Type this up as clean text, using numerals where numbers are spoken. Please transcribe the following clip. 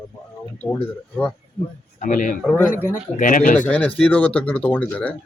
ಅವ್ರು ತೊಗೊಂಡಿದ್ದಾರೆ ಅಲ್ವಾ? ಆಮೇಲೆ ಇಲ್ಲ, ಸ್ತ್ರೀ ರೋಗ ತಜ್ಞರು ತೊಗೊಂಡಿದ್ದಾರೆ.